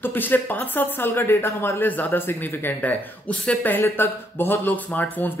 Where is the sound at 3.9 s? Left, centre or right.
Left.